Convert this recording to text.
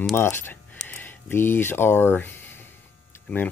Must. These are the